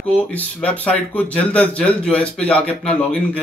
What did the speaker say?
को, इस वेबसाइट को जल्द अज जल्द जो है इस पे जाके अपना लॉगिन।